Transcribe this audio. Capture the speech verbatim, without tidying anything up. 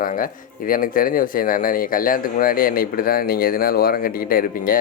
இது எனக்கு தெரிஞ்ச விஷயம் தானே, நீங்கள் கல்யாணத்துக்கு முன்னாடி என்னை இப்படி தான் நீங்கள் எதுனாலும் ஓரம் கட்டிக்கிட்டே இருப்பீங்க.